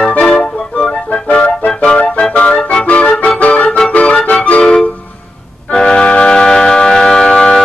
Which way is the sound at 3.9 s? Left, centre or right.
Left.